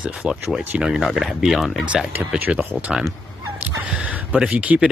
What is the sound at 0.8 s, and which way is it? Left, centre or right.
Speech, centre.